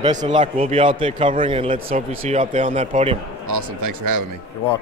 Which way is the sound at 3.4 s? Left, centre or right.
Right.